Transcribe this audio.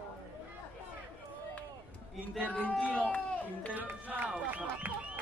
Interventino, ciao, ciao.